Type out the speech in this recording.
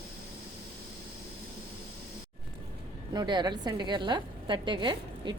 ನೋಡಿ, ಅರಳು ಸಂಡಿಗೆ ಎಲ್ಲ ತಟ್ಟೆಗೆ.